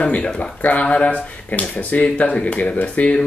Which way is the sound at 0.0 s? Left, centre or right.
Left.